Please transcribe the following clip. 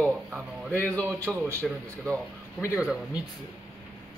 冷蔵貯蔵してるんですけど、これ見てください、この蜜。